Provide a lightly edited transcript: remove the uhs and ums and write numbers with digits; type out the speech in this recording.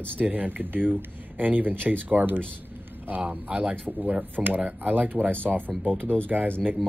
Stidham could do, and even Chase Garbers. I liked what I saw from both of those guys. Nick